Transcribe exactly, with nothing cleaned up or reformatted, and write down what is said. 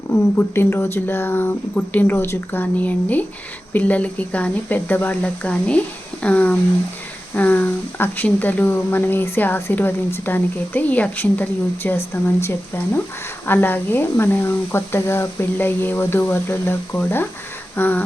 పుట్టినరోజుల పుట్టినరోజుకు కానివ్వండి, పిల్లలకి కానీ పెద్దవాళ్ళకి కానీ అక్షింతలు మనం వేసి ఆశీర్వదించడానికైతే ఈ అక్షింతలు యూజ్ చేస్తామని చెప్పాను. అలాగే మనం కొత్తగా పెళ్ళయ్యే వధూవరులకు కూడా.